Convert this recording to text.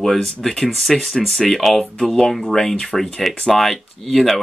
Was the consistency of the long-range free kicks. Like, you know,